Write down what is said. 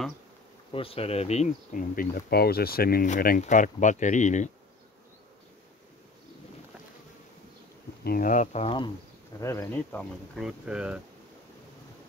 O să revin, pun un pic de pauză să-mi reîncarc bateriile. Gata, am revenit, am umplut.